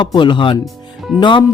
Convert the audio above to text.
সফল হন।